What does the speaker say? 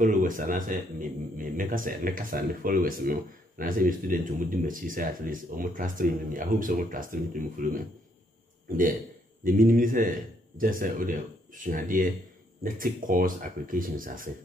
Followers anaasɛ mɛkasa me followers no anaasɛ me student wɔn di m'akyi sɛ at least wɔn trust me. I hope sɛ wɔn trust me to follow me. Deɛ menim ne sɛ gye sɛ wode suadeɛ na te course applications ase.